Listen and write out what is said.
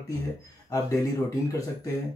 है, आप daily routine कर सकते हैं।